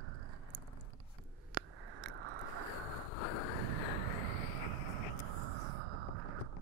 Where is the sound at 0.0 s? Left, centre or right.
Right.